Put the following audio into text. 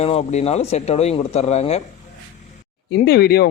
வேணும் அப்படின்னாலும் செட்டோடையும் கொடுத்துட்றாங்க. இந்த வீடியோ.